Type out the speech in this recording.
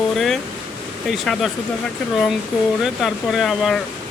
করে এই সাদা সুতাটাকে রং করে তারপরে আবার।